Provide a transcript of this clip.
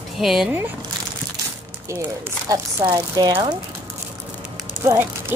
Pin is upside down, but